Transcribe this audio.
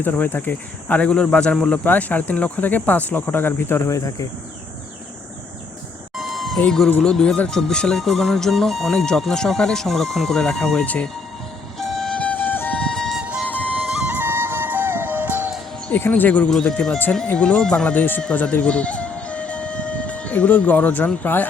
ভিতর হয়ে থাকে। আর এগুলোর বাজার মূল্য প্রায় 3.5 লক্ষ থেকে 5 লক্ষ টাকার ভিতর হয়ে থাকে। এই গরুগুলো 2024 সালের কোরবানির জন্য অনেক যত্ন সহকারে সংরক্ষণ করে রাখা হয়েছে। এখানে যে গরুগুলো দেখতে পাচ্ছেন এগুলো বাংলাদেশি প্রজাতির গরু। এগুলোর গড় ওজন প্রায়